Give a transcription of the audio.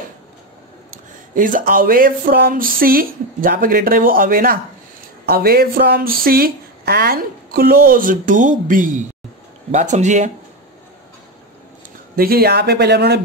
is away from C, जहां पे greater है वो अवे ना, away from C and close to B। बात समझिए। देखिए यहां पे पहले हम लोगों ने।